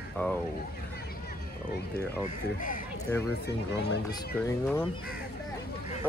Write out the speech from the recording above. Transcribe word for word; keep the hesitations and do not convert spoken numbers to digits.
Oh, out there, out there, everything government is going on.